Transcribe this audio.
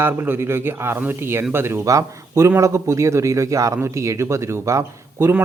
ഒരു കിലോയ്ക്ക് 680 രൂപ. കുരുമുളക് പുതിയത് ഒരു കിലോയ്ക്ക് 670 രൂപ. കുരുമുളക്.